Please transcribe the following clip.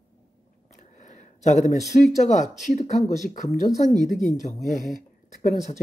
자, 그 다음에 수익자가 취득한 것이 금전상 이득인 경우에 특별한 사정이